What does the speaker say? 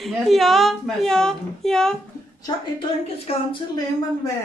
Ja, ja, ja. Schau, ich trinke das ganze Leben Wein.